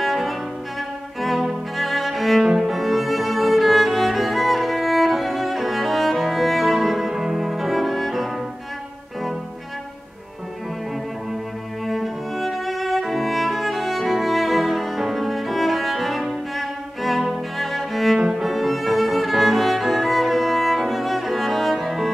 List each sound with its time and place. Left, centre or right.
0.0 s cello: centre
2.4 s cello: centre
2.7 s music: centre
11.8 s music: centre